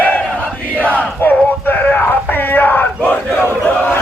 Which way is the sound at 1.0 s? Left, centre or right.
Left.